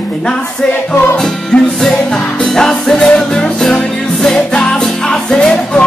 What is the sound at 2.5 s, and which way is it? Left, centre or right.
Music, centre.